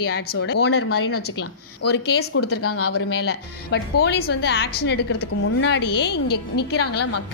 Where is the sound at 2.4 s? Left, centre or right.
Left.